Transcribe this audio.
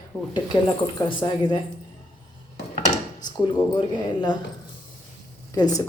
ಊಟಕ್ಕೆಲ್ಲ ಕೊಟ್ಟು ಕಳ್ಸಾಗಿದೆ. ಸ್ಕೂಲ್ಗೆ ಹೋಗೋರಿಗೆ ಎಲ್ಲ, ಕೆಲ್ಸಕ್ಕೆ.